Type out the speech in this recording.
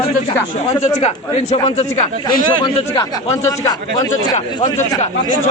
50 টাকা, 50 টাকা, 350 টাকা, 350 টাকা, 50 টাকা, 50 টাকা, 50 টাকা, 300।